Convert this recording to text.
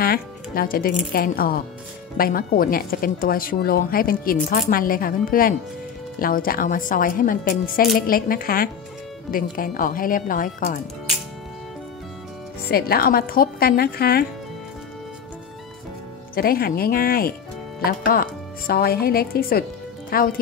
เราจะดึงแกนออกใบมะกรูดเนี่ยจะเป็นตัวชูโรงให้เป็นกลิ่นทอดมันเลยค่ะเพื่อนๆเราจะเอามาซอยให้มันเป็นเส้นเล็กๆนะคะ ดึงแกนออกให้เรียบร้อยก่อน เสร็จแล้วเอามาทบกันนะคะ จะได้หั่นง่ายๆแล้วก็ซอยให้เล็กที่สุดเท่าที่